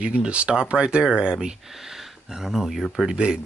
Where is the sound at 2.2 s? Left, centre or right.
Centre.